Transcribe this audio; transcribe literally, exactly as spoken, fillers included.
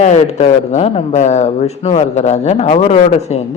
எடுத்தவர் தான் நம்ம விஷ்ணு வரதராஜன். அவரோட சேர்ந்து.